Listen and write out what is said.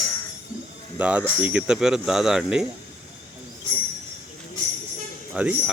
దాదా, ఈ గిత్త పేరు దాదా అండి. అది.